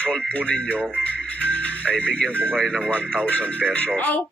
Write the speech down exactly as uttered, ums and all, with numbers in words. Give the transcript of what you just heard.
Solve po ninyo, ay bigyan ko kayo ng one thousand pesos. Aw.